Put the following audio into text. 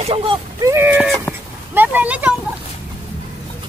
जाऊंगा, मैं पहले जाऊंगा।